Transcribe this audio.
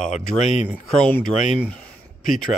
Drain, chrome drain P-trap.